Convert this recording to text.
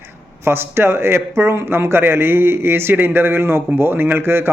First എപ്പോഴും നമുക്കറിയാലോ, ഈ എസിയുടെ ഇന്റർവ്യൂവിൽ നോക്കുമ്പോൾ നിങ്ങൾക്ക്.